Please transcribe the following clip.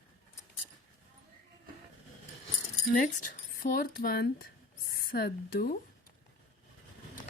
Next fourth one ಸದ್ದು.